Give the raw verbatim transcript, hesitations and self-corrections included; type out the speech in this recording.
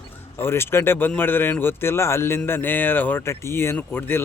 ಅವ್ರು ಎಷ್ಟು ಗಂಟೆ ಬಂದ್ ಮಾಡಿದ್ರೆ ಏನು ಗೊತ್ತಿಲ್ಲ. ಅಲ್ಲಿಂದ ನೇರ ಹೊರಟೆ, ಟೀ ಏನು ಕುಡ್ದಿಲ್ಲ.